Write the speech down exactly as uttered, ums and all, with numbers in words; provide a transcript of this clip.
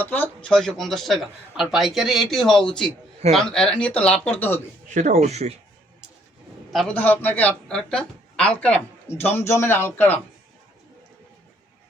মাত্র ছয়শো পঞ্চাশ টাকা। আর পাইকারি এটি হওয়া উচিত, কারণ এরা নিয়ে তো লাভ করতে হবে। সেটা অবশ্যই। তারপর দেখো আপনাকে আরেকটা আলকারাম, জমজমের আলকারাম।